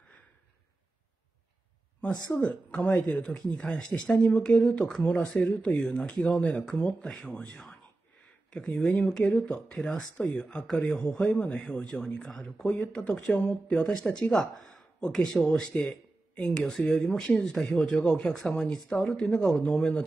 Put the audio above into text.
まっすぐ構えている時に関して、下に向けると曇らせるという泣き顔のような曇った表情に、逆に上に向けると照らすという明るい微笑むような表情に変わる。こういった特徴を持って、私たちがお化粧をして演技をするよりもきちんとした表情がお客様に伝わるというのが能面の。